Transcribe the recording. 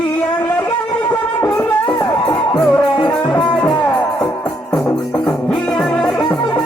ಈ.